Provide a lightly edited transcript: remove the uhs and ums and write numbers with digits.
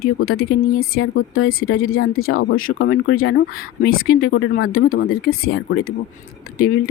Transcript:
কোথা থেকে নিয়ে শেয়ার করতে হয় সেটা যদি জানতে চাও অবশ্যই কমেন্ট করে জানো, আমি স্ক্রিন রেকর্ডের মাধ্যমে তোমাদেরকে শেয়ার করে দেবো। তো টেবিলটা।